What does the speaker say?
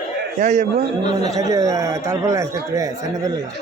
ఏ చెప్పు? మొన్న కది తలపల్లి వేసుకొచ్చివే సన్న పిల్లలు.